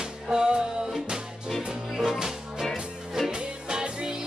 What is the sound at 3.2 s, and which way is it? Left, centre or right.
Music, right.